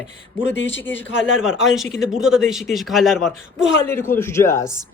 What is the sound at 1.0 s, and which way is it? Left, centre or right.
Speech, left.